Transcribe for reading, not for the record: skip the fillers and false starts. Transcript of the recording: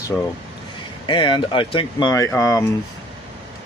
So, and I think my